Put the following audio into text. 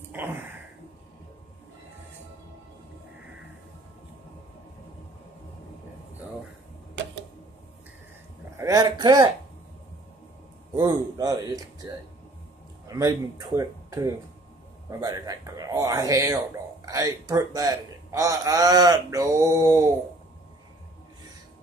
So, I got a cut. Ooh, that is tight. It made me quit too. Nobody's like, oh hell no, I ain't put that in it. No.